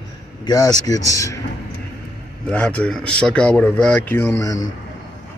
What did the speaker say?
Gaskets that I have to suck out with a vacuum and